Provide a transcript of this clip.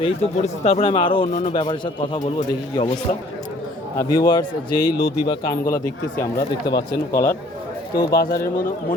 এই তো পরিস্থিতি। তারপরে আমি আরও অন্যান্য ব্যাপারের সাথে কথা বলবো, দেখি কি অবস্থা। ভিউয়ার্স, যেই লতি বা কানগোলা দেখতেছি আমরা, দেখতে পাচ্ছেন কলার, তো বাজারের মনে